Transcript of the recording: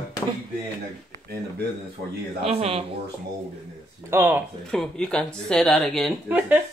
Me being in the business for years, I've seen worse mold than this. You know Oh, you can say that again. This is.